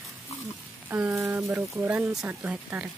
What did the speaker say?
Berukuran 1 hektar.